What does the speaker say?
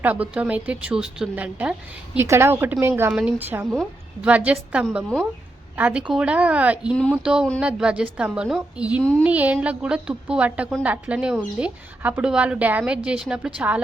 ప్రభుత్వం అయితే చూస్తుందంట. ఇక్కడ ఒకటి మేము గమనించాము, ధ్వజస్తంభము, అది కూడా ఇనుముతో ఉన్న ధ్వజస్తంభము ఇన్ని ఏండ్లకు కూడా తుప్పు పట్టకుండా అట్లనే ఉంది. అప్పుడు వాళ్ళు డ్యామేజ్ చేసినప్పుడు చాలా.